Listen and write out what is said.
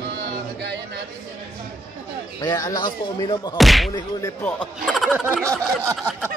Kaya ang lakas po uminom, oh. Huli-huli po.